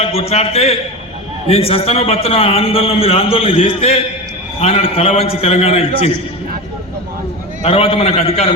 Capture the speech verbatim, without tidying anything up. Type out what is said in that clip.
కొట్లాడితే, నేను సస్తనో బత్తనో ఆందోళన మీరు ఆందోళన చేస్తే ఆనాడు తల వంచి తెలంగాణ ఇచ్చింది. తర్వాత మనకు అధికారం.